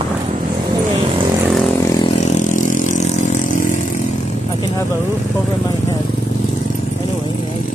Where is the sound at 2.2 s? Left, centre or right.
Left.